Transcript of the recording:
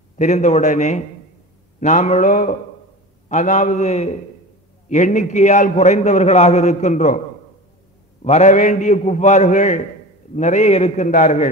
தெரிந்தவுடனே நாமளோ அதாவது எண்ணிக்கையால் குறைந்தவர்களாக இருக்கின்றோம், வரவேண்டிய குஃபார்கள் நிறைய இருக்கின்றார்கள்.